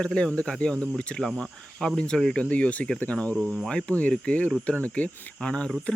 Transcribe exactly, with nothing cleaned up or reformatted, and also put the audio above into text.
இடத்துல வந்து கதையை வந்து முடிச்சிடலாமா அப்படின்னு சொல்லிட்டு வந்து யோசிக்கிறதுக்கான ஒரு வாய்ப்பும் இருக்குது ருத்ரனுக்கு. ஆனால் ருத்ரன்.